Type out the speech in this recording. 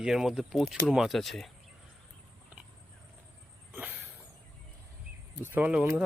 এর মধ্যে প্রচুর মাছ আছে, বুঝতে পারলে বন্ধুরা?